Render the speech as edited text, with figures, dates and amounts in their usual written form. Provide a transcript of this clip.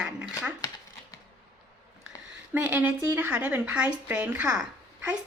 กันนะคะ Main Energy นะคะได้เป็นไพ่ Strength ค่ะไพ่